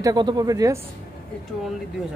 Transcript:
এটা কত পড়বে ড্রেস? এটা অনলি 2000।